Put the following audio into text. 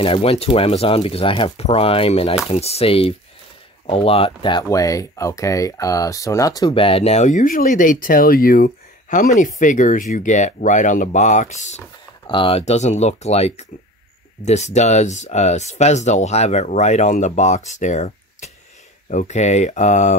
And I went to Amazon because I have Prime and I can save a lot that way. Okay, so not too bad. Now, usually they tell you how many figures you get right on the box. It doesn't look like this does. Zvezda will have it right on the box there. Okay.